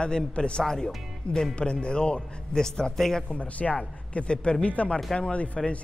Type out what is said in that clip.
De empresario, de emprendedor, de estratega comercial, que te permita marcar una diferencia.